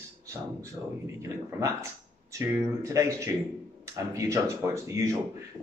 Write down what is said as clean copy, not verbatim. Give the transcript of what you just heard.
Song, so you need your link from that to today's tune. And for your Jonty points, the usual.